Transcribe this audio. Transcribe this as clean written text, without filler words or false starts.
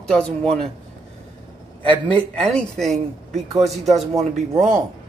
Doesn't want to admit anything because he doesn't want to be wrong.